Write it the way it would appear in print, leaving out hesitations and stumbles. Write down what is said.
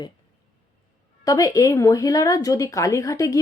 তবে এই মহিলারা যদি কালীঘাটে গিয়ে